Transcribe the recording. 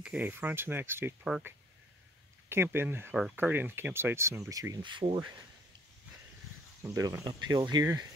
Okay, Frontenac State Park, camp in, or cart in campsites number 3 and 4. A bit of an uphill here.